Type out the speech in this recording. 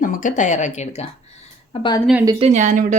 നമുക്ക് തയ്യാറാക്കിയെടുക്കാം. അപ്പോൾ അതിന് വേണ്ടിയിട്ട് ഞാനിവിടെ